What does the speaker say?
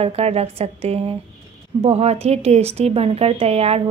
कर रख सकते हैं। बहुत ही टेस्टी बनकर तैयार हो।